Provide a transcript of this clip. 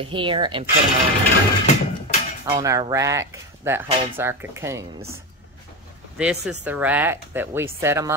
Here and put them on our rack that holds our cocoons. This is the rack that we set them